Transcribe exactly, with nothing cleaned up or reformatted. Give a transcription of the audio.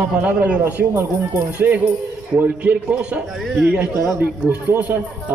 Palabra de oración, algún consejo, cualquier cosa, y ella estará gustosa.